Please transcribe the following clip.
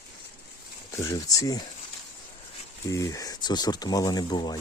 От живці. І цього сорту мало не буває.